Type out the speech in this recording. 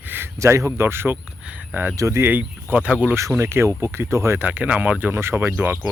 যাই হোক দর্শক, যদি এই কথাগুলো শুনে কেউ উপকৃত হয়ে থাকেন, আমার জন্য সবাই দোয়া।